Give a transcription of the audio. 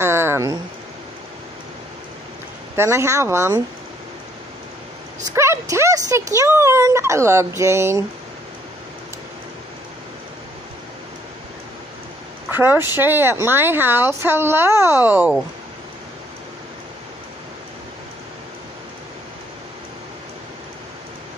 Then I have them. Scraptastic Yarn! I love Jane. Crochet at my house. Hello.